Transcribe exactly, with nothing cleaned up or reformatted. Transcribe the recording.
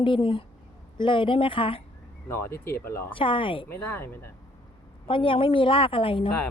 ดินเลยได้ไหมคะ หน่อที่เทียบอะเหรอ ใช่ ไม่ได้ไม่ได้ เพราะยังไม่มีรากอะไรเนาะ ใช่